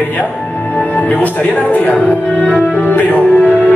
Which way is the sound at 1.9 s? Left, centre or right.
Centre.